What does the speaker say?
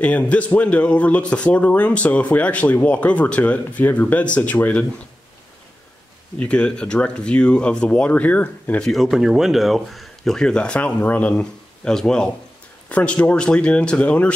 And this window overlooks the Florida room, so if we actually walk over to it, if you have your bed situated, you get a direct view of the water here. And if you open your window, you'll hear that fountain running as well. French doors leading into the owner's